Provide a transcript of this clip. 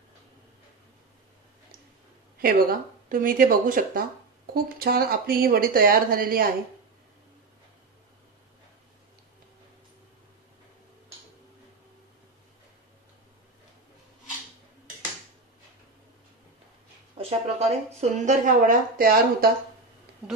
हे बघा, तुम्ही इथे बघू शकता, खूप छान आपली ही वडी तयार झालेली आहे. अशा प्रकारे सुंदर ह्या वड्या तयार होतात.